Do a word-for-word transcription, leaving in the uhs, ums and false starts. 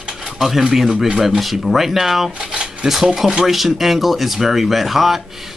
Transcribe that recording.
of him being the Big Red Machine. But right now, this whole corporation angle is very red hot.